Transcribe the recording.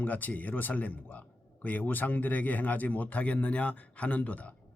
같이 예루살렘과 그의 우상들에게 행하지 못하겠느냐 하는도다.